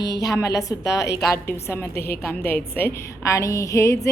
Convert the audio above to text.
ह्या मला सुद्धा एक 8 दिवसामध्ये हे काम द्यायचं आहे. आणि हे जे